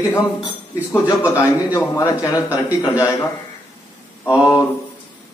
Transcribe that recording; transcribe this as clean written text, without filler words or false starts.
लेकिन हम इसको जब बताएंगे जब हमारा चैनल तरक्की कर जाएगा और।